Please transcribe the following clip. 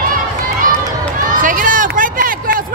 Shake it off. Right back, girls.